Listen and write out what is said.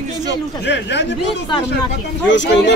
Не, я не буду слушать, потому что Девушка, у нас.